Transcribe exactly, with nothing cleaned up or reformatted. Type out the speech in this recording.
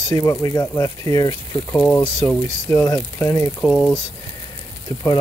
See what we got left here for coals. So we still have plenty of coals to put.